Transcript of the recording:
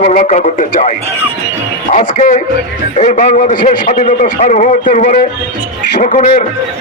রক্ষা করতে চাই। আজকে এই বাংলাদেশের স্বাধীনতা সার্বভৌমত্বের উপরে শকুনের।